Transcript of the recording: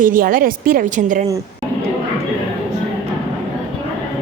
செய்தியாளர் SP Ravichandran.